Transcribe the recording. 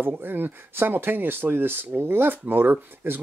And simultaneously, this left motor is